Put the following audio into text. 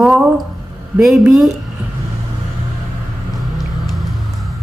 Baby.